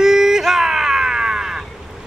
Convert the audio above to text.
Yeehaw!